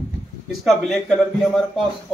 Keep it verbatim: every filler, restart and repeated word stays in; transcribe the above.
इसका black colour भी हमारे पास।